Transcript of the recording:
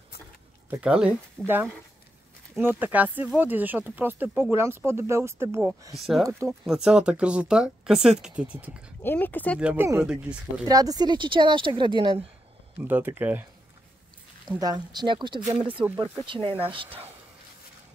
Така ли? Да. Но така се води, защото просто е по-голям с по-дебело стебло. И сега, докато на цялата красота касетките ти тук. Еми, касетките ми. Няма кой да ги изхвърли. Трябва да се личи, че е нашата градина. Да, така е. Да, че някой ще вземе да се обърка, че не е нашата.